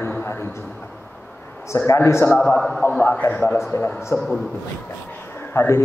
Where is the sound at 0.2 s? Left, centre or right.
Left.